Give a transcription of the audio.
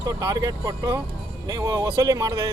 Target ಕೊಟ್ಟು ನೀವು ವಸೂಲಿ ಮಾಡದೇ.